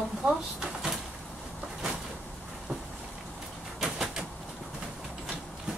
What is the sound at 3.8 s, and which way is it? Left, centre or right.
Bird, centre.